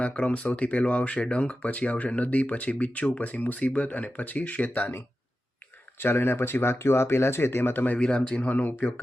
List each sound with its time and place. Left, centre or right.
0.0 s speech: left
6.0 s speech: left
7.9 s speech: left
8.4 s speech: left